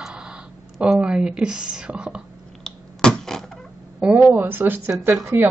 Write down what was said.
Ой, и все. О, слушайте, только я.